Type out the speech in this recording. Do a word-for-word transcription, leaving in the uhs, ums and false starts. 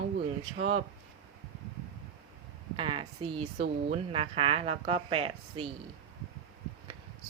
หวึงชอบ อ่าสี่ศูนย์นะคะ แล้วก็แปดสี่